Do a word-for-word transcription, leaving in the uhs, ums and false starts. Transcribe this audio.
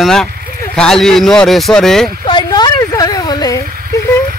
না, খালি নরে সরে। কই নরে সরে বলে।